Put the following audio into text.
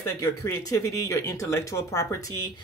Like your creativity, your intellectual property.